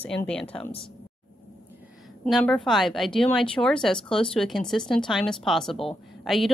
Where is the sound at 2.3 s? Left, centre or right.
Centre.